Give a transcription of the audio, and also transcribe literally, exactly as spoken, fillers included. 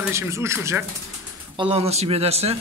Kardeşimiz uçuracak. Allah nasip ederse.